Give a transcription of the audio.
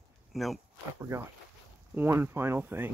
Nope, I forgot. One final thing.